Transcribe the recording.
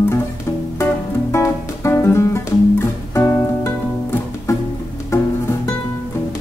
(no speech)